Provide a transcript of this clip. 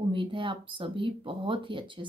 उम्मीद है आप सभी बहुत ही अच्छे।